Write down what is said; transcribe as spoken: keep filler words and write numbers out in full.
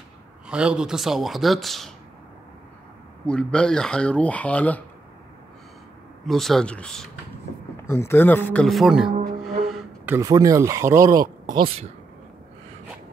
هياخدوا تسع وحدات والباقي هيروح على لوس أنجلوس. انت هنا في كاليفورنيا، كاليفورنيا الحرارة قاسية.